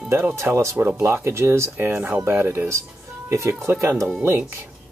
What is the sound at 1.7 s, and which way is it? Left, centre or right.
Speech, right.